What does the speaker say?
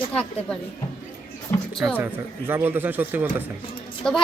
থাকতে পারি। আচ্ছা আচ্ছা, যা বলতেছেন সত্যি বলতেছেন? তো।